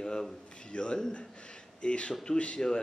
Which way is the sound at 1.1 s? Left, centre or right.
Left.